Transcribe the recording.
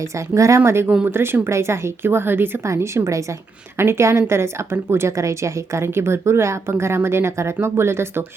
आहे. घरामध्ये गोमूत्र शिंपडायचं आहे किंवा हळदीचं पाणी शिंपडायचं आहे आणि त्यानंतरच आपण पूजा करायची आहे. कारण की भरपूर वेळा आपण घरामध्ये नकारात्मक बोलत असतो.